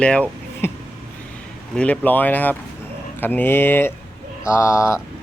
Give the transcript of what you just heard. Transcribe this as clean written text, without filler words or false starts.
แล้ว รื้อเรียบร้อยนะครับ คันนี้